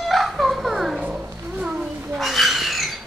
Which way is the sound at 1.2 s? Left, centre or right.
Centre.